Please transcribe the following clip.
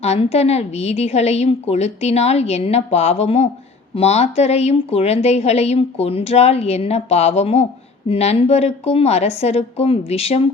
அந்தணர் வீதிகளையும் கொளுத்தினால் என்ன பாவமோ? மாதரையும் குழந்தைகளையும் கொன்றால் என்ன பாவமோ? நண்பருக்கும் அரசருக்கும் விஷம்.